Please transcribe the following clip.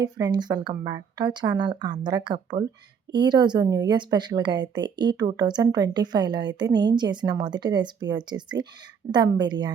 Hi friends, welcome back to our channel Andhra couple. ఈరోజు new year స్పెషల్గా అయితే ఈ 2025లో అయితే నేను చేసిన మొదటి రెసిపీ వచ్చేసి దమ్ బిర్యానీ.